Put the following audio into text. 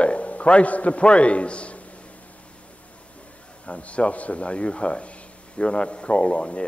Christ the praise. And self said, now you hush. You're not called on yet.